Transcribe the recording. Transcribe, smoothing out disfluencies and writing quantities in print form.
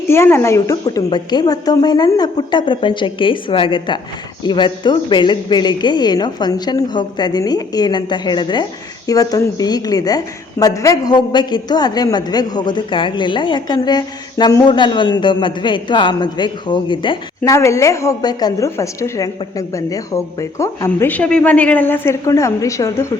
ಪ್ರೀತಿಯ ನನ್ನ ಯೂಟ್ಯೂಬ್ ಕುಟುಂಬಕ್ಕೆ ಮತ್ತೊಮ್ಮೆ ನನ್ನ ಪುಟ್ಟ ಪ್ರಪಂಚಕ್ಕೆ ಸ್ವಾಗತ. ಇವತ್ತು ಬೆಳಗ್ಗೆ ಬೆಳಿಗ್ಗೆ ಏನೋ ಫಂಕ್ಷನ್ಗೆ ಹೋಗ್ತಾ ಇದ್ದೀನಿ. ಏನಂತ ಹೇಳಿದ್ರೆ, ಇವತ್ತೊಂದು ಬೀಗ್ಲಿದೆ. ಮದುವೆಗೆ ಹೋಗಬೇಕಿತ್ತು, ಆದರೆ ಮದುವೆಗೆ ಹೋಗೋದಕ್ಕಾಗಲಿಲ್ಲ. ಯಾಕಂದರೆ ನಮ್ಮೂರಿನಲ್ಲಿ ಒಂದು ಮದುವೆ ಇತ್ತು, ಆ ಮದುವೆಗೆ ಹೋಗಿದ್ದೆ. ನಾವೆಲ್ಲೇ ಹೋಗ್ಬೇಕಂದ್ರೂ ಫಸ್ಟು ಶ್ರೀರಂಗಪಟ್ಟಣಕ್ಕೆ ಬಂದೇ ಹೋಗಬೇಕು. ಅಂಬರೀಷ್ ಅಭಿಮಾನಿಗಳೆಲ್ಲ ಸೇರಿಕೊಂಡು ಅಂಬರೀಷ್ ಅವ್ರದ್ದು.